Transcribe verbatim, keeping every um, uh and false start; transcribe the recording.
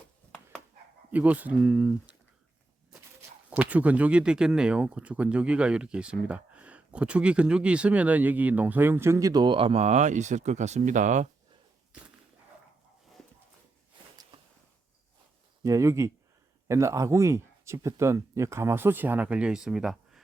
이곳은 고추 건조기 되겠네요. 고추 건조기가 이렇게 있습니다. 고추기 건조기 있으면은 여기 농사용 전기도 아마 있을 것 같습니다. 예, 여기 옛날 아궁이 집혔던 가마솥이 하나 걸려 있습니다.